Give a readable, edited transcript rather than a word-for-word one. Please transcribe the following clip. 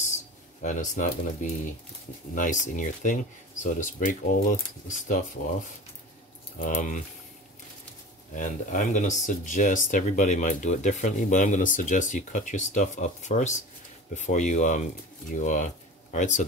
And it's not going to be nice in your thing. So just break all of the stuff off. And I'm going to suggest, everybody might do it differently, but I'm going to suggest you cut your stuff up first before you all right, so.